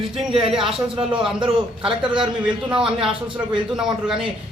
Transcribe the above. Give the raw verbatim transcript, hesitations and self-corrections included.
Visiting చేయాలి. హాస్టల్స్లలో అందరూ collector గారు మేము వెళ్తున్నాం, అన్ని హాస్టల్స్లోకి వెళ్తున్నాం అంటారు కానీ.